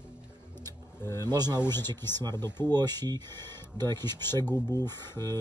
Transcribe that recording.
Można użyć jakiś smar do półosi, do jakichś przegubów.